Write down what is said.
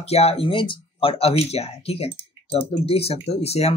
क्या इमेज और अभी क्या है, ठीक है। तो आप लोग देख सकते हो, इसे हम।